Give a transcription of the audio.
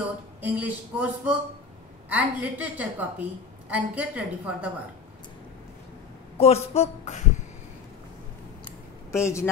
Your English course book and literature copy and get ready for the work. Course book, page